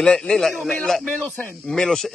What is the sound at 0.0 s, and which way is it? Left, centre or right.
Speech, centre.